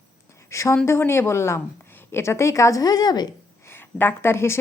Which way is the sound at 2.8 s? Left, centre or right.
Left.